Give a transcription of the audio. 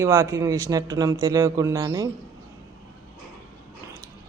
Walking చేసినట్టున్నాం తెలియకుండానే.